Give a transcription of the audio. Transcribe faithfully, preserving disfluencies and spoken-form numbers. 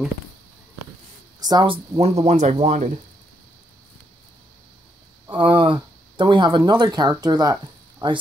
Because that was one of the ones I wanted. Uh, then we have another character that I